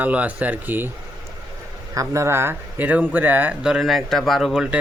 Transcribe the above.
আলো আছে আর কি। আপনারা এরকম করে ধরেন একটা 12 ভোল্টের।